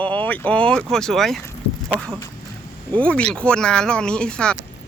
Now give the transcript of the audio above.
โอ้ยโอ้ยโคตรสวย โอ้โห โอ้ยวิ่งโคตรนานรอบนี้ไอ้สัตว์